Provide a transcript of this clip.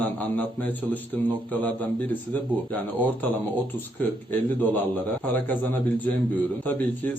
Anlatmaya çalıştığım noktalardan birisi de bu. Yani ortalama 30, 40, 50 dolarlara para kazanabileceğim bir ürün. Tabii ki.